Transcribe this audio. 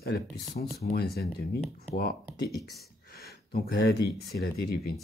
À la puissance moins 1 demi fois dx. Donc هادي c'est la dérivée.